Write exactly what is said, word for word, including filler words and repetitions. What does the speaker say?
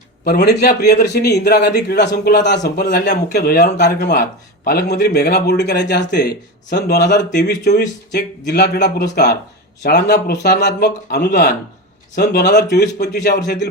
परभणीतल्या प्रियदर्शिनी इंदिरा गांधी क्रीडा संकुलात आज संपन्न झालेल्या मुख्य ध्वजारोहण कार्यक्रमात पालकमंत्री मेघना बोर्डीकर यांच्या हस्ते सन दोन हजार तेवीस चोवीस चे जिल्हा क्रीडा पुरस्कार, शाळांना प्रोत्साहनात्मक अनुदान, सन दोन हजार चोवीस पंचवीस या वर्षातील.